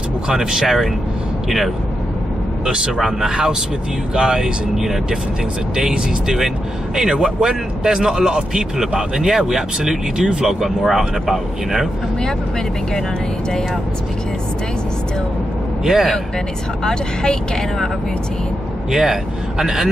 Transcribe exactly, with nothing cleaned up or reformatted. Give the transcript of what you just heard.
Kind of sharing, you know, us around the house with you guys and, you know, different things that Daisy's doing. And, you know, when there's not a lot of people about, then yeah, we absolutely do vlog when we're out and about, you know. And we haven't really been going on any day outs because Daisy's still yeah young, and it's hard. I hate getting her out of routine. Yeah, and and.